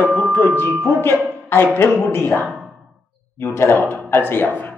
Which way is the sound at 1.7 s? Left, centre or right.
Left.